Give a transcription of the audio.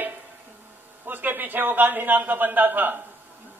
उसके पीछे वो गांधी नाम का बंदा था।